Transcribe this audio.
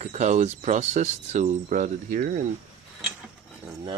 Cacao is processed, so we brought it here, and now.